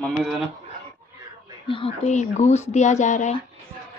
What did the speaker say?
यहाँ पे घूस दिया जा रहा है।